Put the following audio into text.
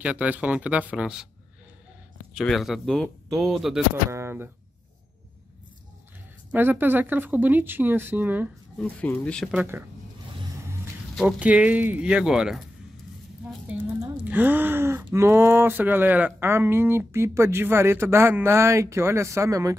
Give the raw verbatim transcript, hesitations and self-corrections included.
Aqui atrás falando que é da França. Deixa eu ver, ela tá do, toda detonada. Mas apesar que ela ficou bonitinha assim, né? Enfim, deixa pra cá. Ok, e agora? Ah, tem uma novinha. Nossa, galera, a mini pipa de vareta da Nike. Olha só, minha mãe.